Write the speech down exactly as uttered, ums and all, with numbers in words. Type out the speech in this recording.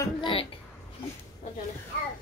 All right.